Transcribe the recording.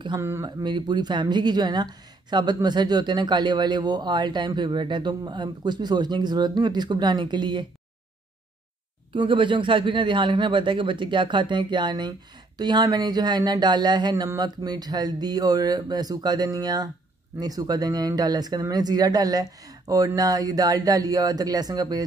हम मेरी पूरी फैमिली की जो है ना साबुत मसर जो होते हैं ना काले वाले, वो all time favourite है। तो कुछ भी सोचने की ज़रूरत नहीं होती इसको बनाने के लिए, क्योंकि बच्चों के साथ फिर ना ध्यान रखना पड़ता है कि बच्चे क्या खाते हैं क्या नहीं। तो यहाँ मैंने जो है ना डाला है नमक, मिर्च, हल्दी और सूखा धनिया, नहीं सूखा धनिया नहीं डाला इसके अंदर, मैंने ज़ीरा डाला है और ना ये दाल डाली है और अदरक लहसुन का पेस्ट।